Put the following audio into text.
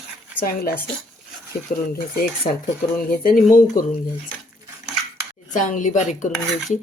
चांगलं असं हे करून घ्यायचं, एकसारखं करून घ्यायचं आणि मऊ करून घ्यायचं. चांगली बारीक करून घ्यायची.